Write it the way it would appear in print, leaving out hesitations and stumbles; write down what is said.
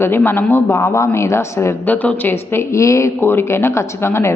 మనము బాబా మీద శ్రద్ధతో చేస్తే ఏ కోరికైనా ఖచ్చితంగా.